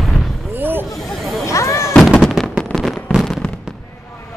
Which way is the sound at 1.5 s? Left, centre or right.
Left.